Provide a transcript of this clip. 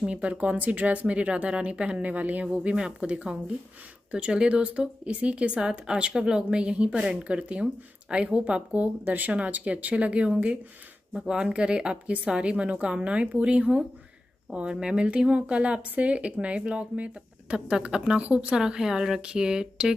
पर कौन सी ड्रेस मेरी राधा रानी पहनने वाली हैं वो भी मैं आपको दिखाऊंगी। तो चलिए दोस्तों, इसी के साथ आज का व्लॉग मैं यहीं पर एंड करती हूँ। I hope आपको दर्शन आज के अच्छे लगे होंगे। भगवान करे आपकी सारी मनोकामनाएं पूरी हों और मैं मिलती हूँ कल आपसे एक नए व्लॉग में। तब तक अपना खूब सारा ख्याल रखिए। टेक।